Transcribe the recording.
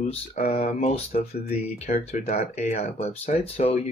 Use most of the Character.ai website, so you